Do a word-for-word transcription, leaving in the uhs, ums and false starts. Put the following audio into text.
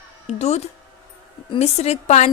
दूध मिश्रित पानी।